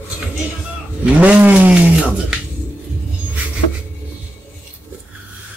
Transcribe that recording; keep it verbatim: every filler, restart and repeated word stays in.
Merde.